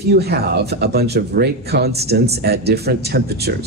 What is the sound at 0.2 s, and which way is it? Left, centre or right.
Speech, right.